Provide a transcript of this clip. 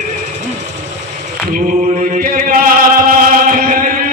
छोड़ के बाबा।